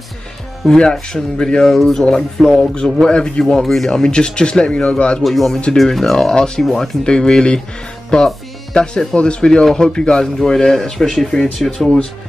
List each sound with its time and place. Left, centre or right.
0.7 s speech: centre
2.7 s speech: centre
3.6 s speech: centre
3.9 s speech: centre
5.2 s speech: centre
6.1 s speech: centre
6.6 s speech: centre
7.1 s speech: centre